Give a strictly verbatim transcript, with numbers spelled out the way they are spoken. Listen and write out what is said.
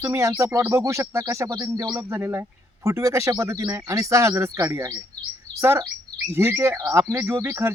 तुम्ही यांचा प्लॉट बघू शकता, कशा पद्धतीने डेव्हलप झालेला आहे, फुटवे कशा पद्धतीने आहे आणि सहा हजारच काडी आहे. सर, हे जे आपने जो भी खर्च.